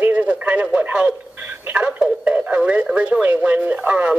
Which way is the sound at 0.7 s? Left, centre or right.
Right.